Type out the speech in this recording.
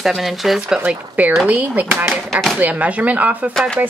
7 inches, but like barely, like not actually a measurement off of 5 by